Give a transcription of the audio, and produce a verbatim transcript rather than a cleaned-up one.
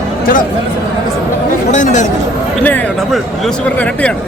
ചേട്ടാ, പടം എങ്ങനെയുണ്ടായിരുന്നു? പിന്നെ ഡബിൾ ലൂസിഫറിന്റെ ഇരട്ടിയാണ്.